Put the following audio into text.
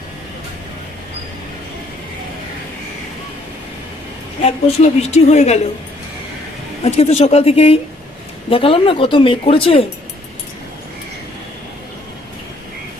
এক পশলা বৃষ্টি হয়ে গেল। আজকে তো সকাল থেকেই দেখালাম না কত মেঘ করেছে।